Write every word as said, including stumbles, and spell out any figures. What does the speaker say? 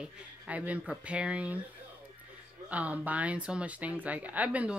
I've been preparing, um, buying so much things. Like, I've been doing.